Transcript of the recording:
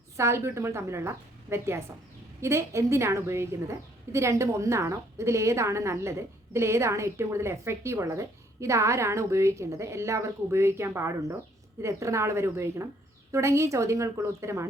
Salbutamol തമ്മിലുള്ള വ്യത്യാസം. ഇത് എന്തിനാണ് ഉപയോഗിക്കുന്നത്? ഇത് രണ്ടും ഒന്നാണോ? ഇതിലേതാണ് നല്ലത്? ഇതിലേതാണ് ഏറ്റവും കൂടുതൽ എഫക്റ്റീവ് ഉള്ളത്? ഇതാരാണ് ഉപയോഗിക്കേണ്ടത്? എല്ലാവർക്കും ഉപയോഗിക്കാൻ പാടുണ്ടോ? ഇത് എത്ര നാൾ വരെ ഉപയോഗിക്കണം? തുടങ്ങിയ ചോദ്യങ്ങൾക്കുള്ള ഉത്തരമാണ്.